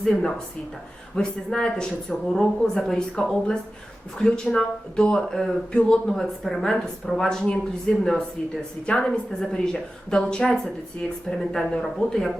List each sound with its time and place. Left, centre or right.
0.0 s speech: centre